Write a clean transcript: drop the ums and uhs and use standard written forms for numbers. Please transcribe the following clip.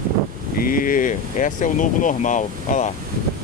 E esse é o novo normal. Olha lá.